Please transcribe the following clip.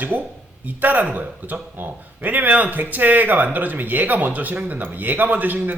가지고 있다라는 거예요. 그죠? 왜냐면 객체가 만들어지면 얘가 먼저 실행된다면 얘가 먼저 실행된다.